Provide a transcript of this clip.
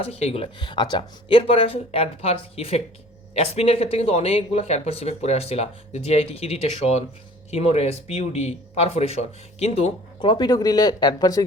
আছে সেইগুলো। আচ্ছা, এরপরে আসলে অ্যাডভার্স ইফেক্ট কি? অ্যাসপিরিনের ক্ষেত্রে কিন্তু অনেকগুলো অ্যাডভার্স ইফেক্ট পড়ে আসছিলাম, যে GIT irritation, haemorrhage, PUD, perforation. কিন্তু ক্লপিডোগ্রিলের অ্যাডভার্স